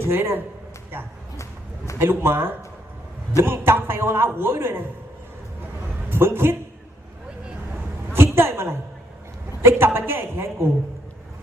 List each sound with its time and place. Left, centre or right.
0.0 s a woman's voice: right
2.0 s a woman's voice: right
6.1 s a man's voice: right
8.1 s a sound: right
9.6 s a woman's voice: right